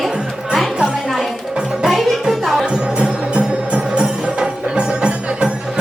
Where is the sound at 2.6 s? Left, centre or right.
Right.